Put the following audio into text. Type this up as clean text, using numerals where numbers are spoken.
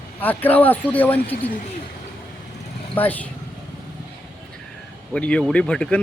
11 वासुदेवांची दिंडी बस. पण एवढी भटकन.